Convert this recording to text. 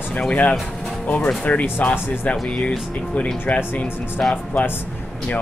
You know, we have over 30 sauces that we use, including dressings and stuff, plus,